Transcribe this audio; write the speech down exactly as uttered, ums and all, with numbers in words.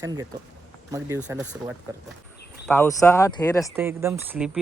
घेतो, मग दिवसाला सुरुवात करतो. पावसात हे रस्ते एकदम स्लिपी.